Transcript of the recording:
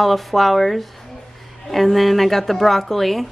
Cauliflowers. And then I got the broccoli.